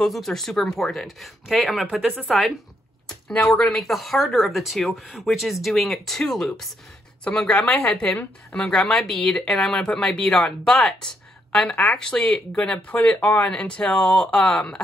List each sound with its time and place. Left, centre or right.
0.0 s speech: centre
3.7 s speech: centre
7.6 s speech: left
12.6 s speech: left